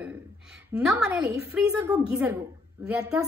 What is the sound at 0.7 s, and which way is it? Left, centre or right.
A woman's voice, centre.